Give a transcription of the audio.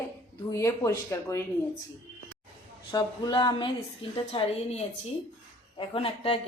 ধুয়ে পরিষ্কার করে নিয়েছি। সবগুলো আমের স্কিনটা ছাড়িয়ে নিয়েছি। এখন একটা